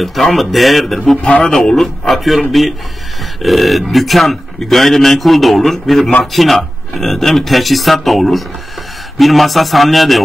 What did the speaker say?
Tamam mı? Değerdir. Bu para da olur. Atıyorum bir dükkan, bir gayrimenkul da olur. Bir makina, değil mi? Teçhizat da olur. Bir masa sandalye de.